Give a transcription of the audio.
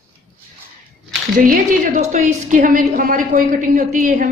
जो ये चीज़ है दोस्तों, इसकी हमें हमारी कोई कटिंग नहीं होती, ये।